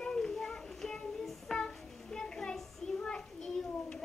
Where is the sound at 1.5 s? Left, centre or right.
Centre.